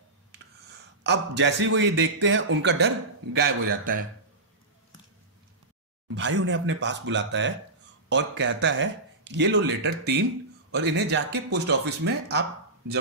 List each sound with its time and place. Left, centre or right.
1.0 s speech: right
6.1 s speech: right